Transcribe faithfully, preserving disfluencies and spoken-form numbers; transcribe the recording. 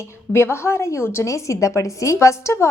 ವ್ಯವಹಾರ ಯೋಜನೆ ಸಿದ್ಧಪಡಿಸಿ ಸ್ಪಷ್ಟವಾದ.